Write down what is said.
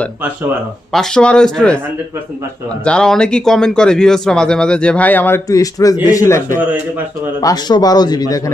512। 512 storage. 100% 512। যারা অনেকেই comment করে ভিউয়ার্সরা মাঝে মাঝে যে ভাই আমার একটু স্টোরেজ বেশি লাগবে, এই যে 512। 512 জিবি দেখেন।